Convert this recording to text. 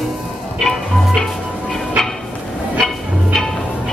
(no speech)